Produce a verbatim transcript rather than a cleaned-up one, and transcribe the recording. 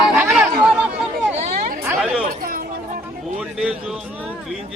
కాదు, old age home clean.